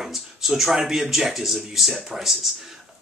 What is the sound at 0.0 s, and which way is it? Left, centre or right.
Speech, centre.